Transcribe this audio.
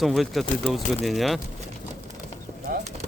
Są Wojtka tutaj do uzgodnienia.